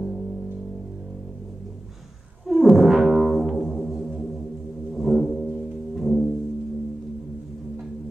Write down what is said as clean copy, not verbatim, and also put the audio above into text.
(no speech)